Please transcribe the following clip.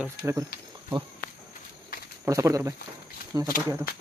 Subscribe करो और थोड़ा सपोर्ट करो भाई, तुमने सपोर्ट किया तो।